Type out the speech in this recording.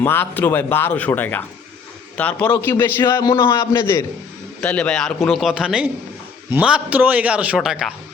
মাত্র ভাই 1200 টাকা। তারপরেও কি বেশি হয় মনে হয় আপনাদের? তাহলে ভাই আর কোনো কথা নেই, মাত্র 1100 টাকা।